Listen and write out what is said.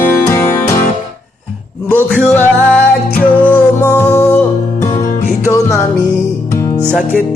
僕は今日も人並み避け。